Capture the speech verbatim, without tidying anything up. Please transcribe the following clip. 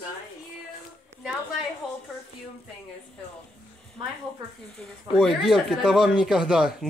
Thank you. Now my whole perfume thing is filled. My whole perfume thing is filled. Ой, девки, то вам никогда.